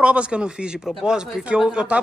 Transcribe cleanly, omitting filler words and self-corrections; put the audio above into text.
Provas que eu não fiz de propósito, porque eu tava